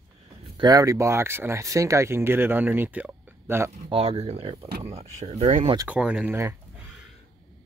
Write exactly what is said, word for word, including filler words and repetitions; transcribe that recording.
Gravity box, and I think I can get it underneath the, that auger there, but I'm not sure. There ain't much corn in there.